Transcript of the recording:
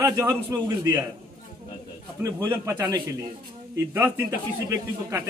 जहर उसमें उगल दिया है अपने भोजन पचाने के लिए। ये 10 दिन तक किसी व्यक्ति को काटे।